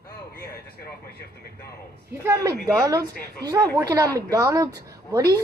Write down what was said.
Oh, yeah, I just got off my shift at McDonald's. He's not McDonald's. He's not working at McDonald's. What is